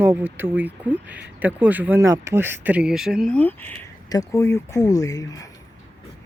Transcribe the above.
Нову туйку. Також вона пострижена такою кулею.